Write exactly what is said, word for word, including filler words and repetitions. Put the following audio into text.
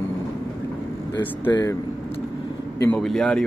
Este inmobiliario.